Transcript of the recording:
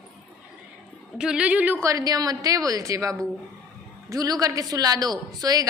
ଝୁଲୁ ଝୁଲୁ କରିଦିଅ ମତେ ବୋଲଛେ ବାବୁ। झुलू करके सुला दो, सोएगा।